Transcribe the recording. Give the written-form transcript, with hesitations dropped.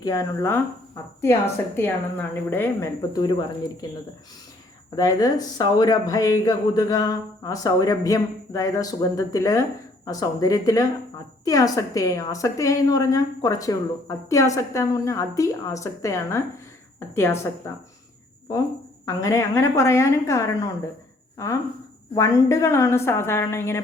ാനുള്ള അത്യാസക്തിയാണെന്നാണ് ഇവിടെ മേൽപ്പത്തൂര് പറഞ്ഞിരിക്കുന്നത്. അതായത് സൗരഭൈക കുതുക, ആ സൗരഭ്യം, അതായത് ആ സുഗന്ധത്തിൽ, ആ സൗന്ദര്യത്തിൽ അത്യാസക്തിയായി. ആസക്തിയായി എന്ന് പറഞ്ഞാൽ കുറച്ചേ ഉള്ളൂ, അത്യാസക്ത എന്ന് പറഞ്ഞാൽ അതി ആസക്തയാണ് അത്യാസക്ത. അപ്പോൾ അങ്ങനെ പറയാനും കാരണമുണ്ട്. ആ വണ്ടുകളാണ് സാധാരണ ഇങ്ങനെ.